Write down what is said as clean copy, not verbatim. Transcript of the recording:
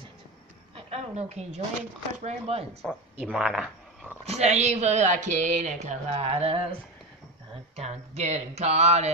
I don't know, King Julien. Press random buttons. Imana. You put like pina coladas. I'm getting caught.